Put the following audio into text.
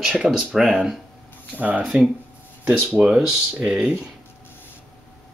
Check out this brand. I think this was a